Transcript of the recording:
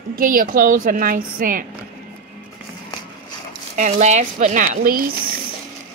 Give your clothes a nice scent. And last but not least,